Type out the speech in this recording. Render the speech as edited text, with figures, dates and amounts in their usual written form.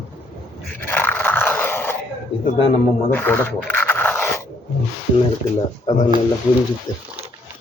இதை தான் நம்ம முத போட போகிறோம். என்ன இருக்குல்ல, அதை நல்லா புரிஞ்சுட்டு.